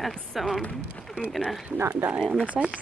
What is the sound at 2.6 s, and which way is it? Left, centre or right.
Speech, centre.